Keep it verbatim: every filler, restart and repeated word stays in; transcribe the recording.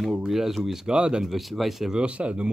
More we realize who is God, and vice versa. The